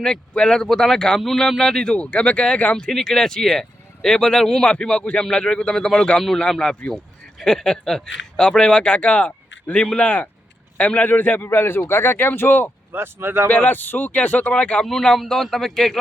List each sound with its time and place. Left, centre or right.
0.0 s speech: centre; by 11.4 s left
11.4 s speech: left
12.9 s speech: right
13.5 s speech: left
14.8 s speech: centre